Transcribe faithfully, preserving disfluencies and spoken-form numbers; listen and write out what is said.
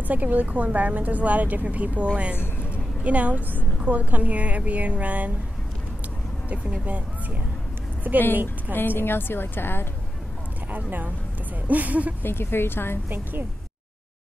It's like a really cool environment. There's a lot of different people, and, you know, it's cool to come here every year and run different events. Yeah. It's a good Any, meet to come to. anything else you'd like to add? To add? No, that's it. Thank you for your time. Thank you.